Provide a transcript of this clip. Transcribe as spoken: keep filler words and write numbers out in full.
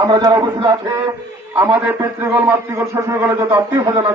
আমরা যারা উপস্থিত আছে, আমাদের পিতৃগণ, মাতৃগণ, শ্বশুরগণের যত আত্মীয় স্বজন।